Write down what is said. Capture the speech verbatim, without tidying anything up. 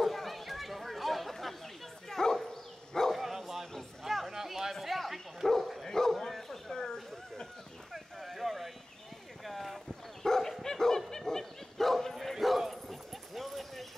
We're not liable. We're not liable for people hurting themselves. Hey, one for third. You're all right. There you go. There you go.